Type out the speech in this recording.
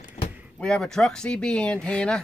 We have a truck CB antenna.